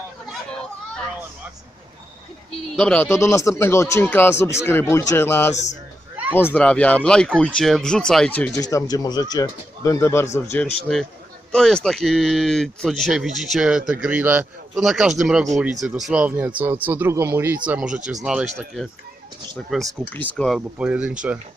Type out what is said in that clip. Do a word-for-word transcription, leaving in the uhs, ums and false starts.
Dobra, to do następnego odcinka. Subskrybujcie nas. Pozdrawiam, lajkujcie, wrzucajcie gdzieś tam, gdzie możecie. Będę bardzo wdzięczny. To jest taki, co dzisiaj widzicie, te grille, to na każdym rogu ulicy dosłownie, co, co drugą ulicę możecie znaleźć takie, że tak powiem, skupisko albo pojedyncze.